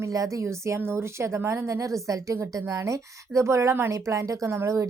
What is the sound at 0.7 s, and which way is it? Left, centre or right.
A woman's voice, right.